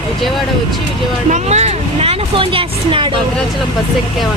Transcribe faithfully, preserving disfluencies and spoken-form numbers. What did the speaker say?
విజయవాడ వచ్చి విజయవాడ మమ్మ, నాన్న ఫోన్ చేస్తున్నాడు. భద్రాచలం బస్సు ఎక్కాము.